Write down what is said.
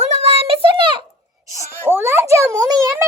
Onu vermesene. Şşt, oğlancığım onu yeme.